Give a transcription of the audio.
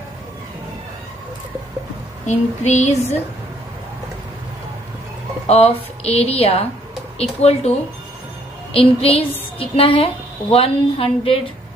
Increase of area equal to increase कितना है 100।